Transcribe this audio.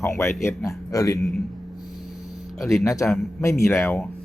ของ YSS นะ Öhlins น่าจะไม่มีแล้ว